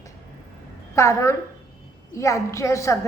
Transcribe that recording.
कारण यांचे सगळे.